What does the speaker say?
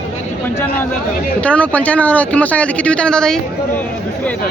95,000. मित्रांनो, 95,000 किंमत सांगायला. किती विताने दादा ही? दुसरे.